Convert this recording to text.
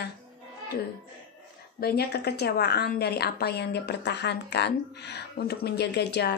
Tuh. Banyak kekecewaan dari apa yang dia pertahankan untuk menjaga jarak.